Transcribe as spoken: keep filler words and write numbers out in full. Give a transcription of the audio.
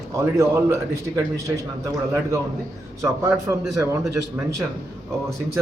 Already all district administration అంతా కూడా అలర్ట్గా ఉంది. So apart from this, I want just mention sincere.